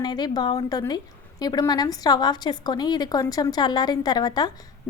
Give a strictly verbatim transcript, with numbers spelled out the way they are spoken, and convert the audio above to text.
అనేది బాగుంటుంది. ఇప్పుడు మనం స్టవ్ ఆఫ్ చేసుకొని ఇది కొంచెం చల్లారిన తర్వాత.